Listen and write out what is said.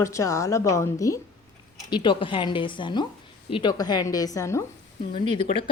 చాలా బాగుంది. ఇటు ఒక హ్యాండ్ వేసాను, ఇటు ఒక హ్యాండ్ వేసాను. ఇంకోండి, ఇది కూడా.